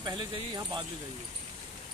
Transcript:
पहले जाइए, यहाँ बाद में जाइए।